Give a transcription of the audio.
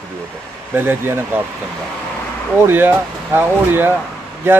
Oturuyordu. Belediyenin karşısında. Oraya gel.